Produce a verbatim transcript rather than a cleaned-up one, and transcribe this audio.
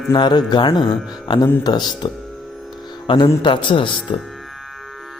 गाणं अनंत असतं, अनंताचं असतं.